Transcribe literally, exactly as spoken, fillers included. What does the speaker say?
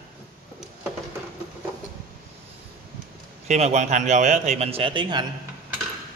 Khi mà hoàn thành rồi á, thì mình sẽ tiến hành.